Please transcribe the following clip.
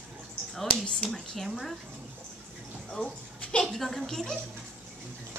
Oh, you see my camera? Oh. You gonna come get it?